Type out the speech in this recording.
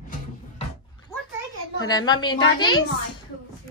Hello, Mummy and Daddy's.